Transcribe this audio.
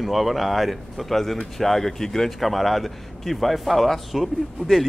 Inova na área. Estou trazendo o Thiago aqui, grande camarada, que vai falar sobre o delivery.